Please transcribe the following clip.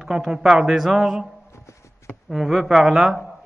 Quand on parle des anges, on veut par là.